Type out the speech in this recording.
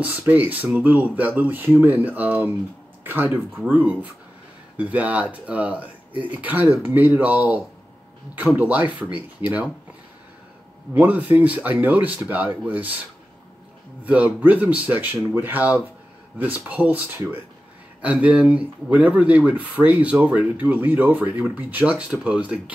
Space and that little human kind of groove that it kind of made it all come to life for me, you know? One of the things I noticed about it was the rhythm section would have this pulse to it. And then whenever they would phrase over it and do a lead over it, it would be juxtaposed.